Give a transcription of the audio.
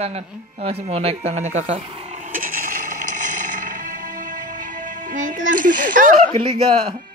Tangan. Awas mau naik tangannya kakak. Naik tangan. Geli nggak?